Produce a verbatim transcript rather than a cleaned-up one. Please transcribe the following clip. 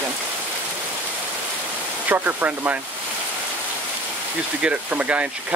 Trucker friend of mine used to get it from a guy in Chicago.